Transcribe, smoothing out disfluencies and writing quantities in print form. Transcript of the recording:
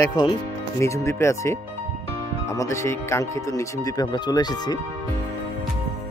এখন নিঝুম দ্বীপে আছি। আমাদের সেই কাঙ্ক্ষিত নিঝুম দ্বীপে আমরা চলে এসেছি।